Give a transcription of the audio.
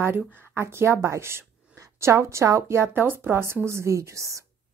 Aqui abaixo. Tchau, tchau e até os próximos vídeos.